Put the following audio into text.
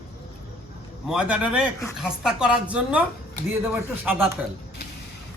ময়দাটারে একটু খাস্তা করার জন্য দিয়ে দেবো একটু সাদা তেল।